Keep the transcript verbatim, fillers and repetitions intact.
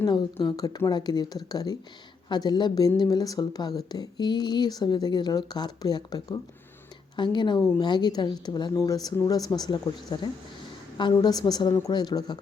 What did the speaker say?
ನಾವು ಕಟ್ ಮಾಡಿ ಹಾಕಿದ್ದೀವಿ ತರಕಾರಿ, ಅದೆಲ್ಲ ಬೆಂದ ಮೇಲೆ ಸ್ವಲ್ಪ ಆಗುತ್ತೆ. ಈ ಈ ಸಮಯದಾಗೆ ಇದ್ರೊಳಗೆ ಖಾರದ ಪುಡಿ ಹಾಕಬೇಕು. ಹಾಗೆ ನಾವು ಮ್ಯಾಗಿ ತಗೊಂಡಿರ್ತೀವಲ್ಲ ನೂಡಲ್ಸು, ನೂಡಲ್ಸ್ ಮಸಾಲ ಕೊಟ್ಟಿರ್ತಾರೆ, ಆ ನೂಡಲ್ಸ್ ಮಸಾಲನೂ ಕೂಡ ಇದ್ರೊಳಗೆ ಹಾಕಬೇಕು.